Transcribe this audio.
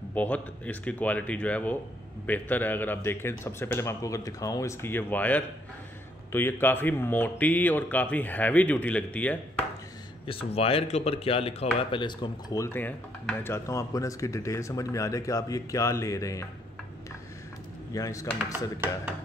बहुत इसकी क्वालिटी जो है वो बेहतर है। अगर आप देखें, सबसे पहले मैं आपको अगर दिखाऊं इसकी ये वायर, तो ये काफ़ी मोटी और काफ़ी हैवी ड्यूटी लगती है। इस वायर के ऊपर क्या लिखा हुआ है पहले इसको हम खोलते हैं। मैं चाहता हूँ आपको ना इसकी डिटेल समझ में आ जाए कि आप ये क्या ले रहे हैं या इसका मकसद क्या है।